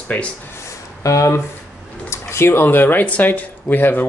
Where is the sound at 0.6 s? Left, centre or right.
Left.